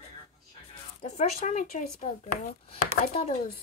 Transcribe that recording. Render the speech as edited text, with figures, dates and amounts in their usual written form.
The first time I tried to spell girl, I thought it was.